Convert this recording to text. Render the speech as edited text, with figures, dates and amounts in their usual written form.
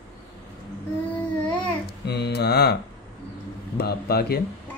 ආ. බාප්පා කියන්නේ?